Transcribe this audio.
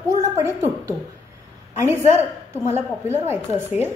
पूर्णपणे तुटतो. आणि जर तुम्हाला पॉप्युलर व्हायचं असेल.